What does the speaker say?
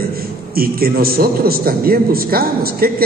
Y que nosotros también buscamos. ¿Qué?